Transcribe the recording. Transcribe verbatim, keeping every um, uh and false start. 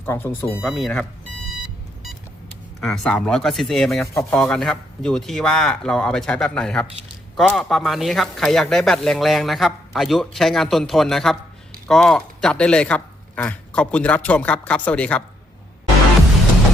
กล่องสูงๆก็มีนะครับ อ่าสามร้อยกว่า ซี ซี เอ เหมือนกันพอๆกันนะครับ อยู่ที่ว่าเราเอาไปใช้แบบไหนนะครับ ก็ประมาณนี้ครับ ใครอยากได้แบตแรงๆนะครับ อายุใช้งานทนๆนะครับ ก็จัดได้เลยครับ อ่ะขอบคุณที่รับชมครับครับ สวัสดีครับ